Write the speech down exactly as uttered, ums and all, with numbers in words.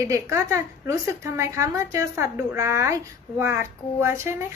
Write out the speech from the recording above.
เด็กๆก็จะรู้สึกทำไมคะเมื่อเจอสัตว์ดุร้าย หวาดกลัวใช่ไหม